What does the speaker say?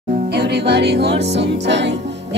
Everybody hurts sometimes.